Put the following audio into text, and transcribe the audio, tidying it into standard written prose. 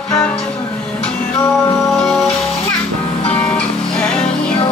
That different at all.